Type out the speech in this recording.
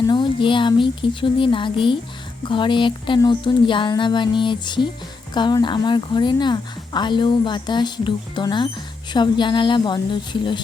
যে আমি কিছুদিন আগেই ঘরে একটা নতুন জানলা বানিয়েছি, কারণ আমার ঘরে না আলো বাতাস ঢুকতো না, সব জানালা বন্ধ ছিল।